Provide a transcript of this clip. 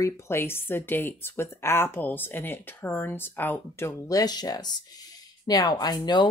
Replace the dates with apples and it turns out delicious. Now, I know